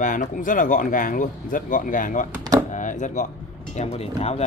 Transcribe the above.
Và nó cũng rất là gọn gàng luôn, rất gọn gàng các bạn. Đấy, rất gọn. Em có thể tháo ra.